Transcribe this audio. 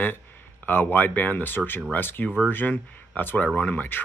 Wideband, the search and rescue version. That's what I run in my truck.